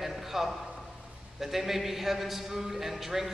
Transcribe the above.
And cup, that they may be heaven's food and drink.